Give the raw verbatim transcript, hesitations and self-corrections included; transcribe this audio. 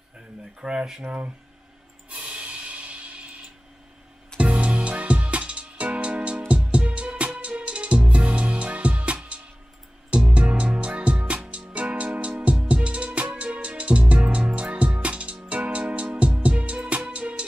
And that crash now.